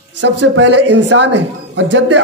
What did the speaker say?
सबसे पहले इंसान है और जद्द।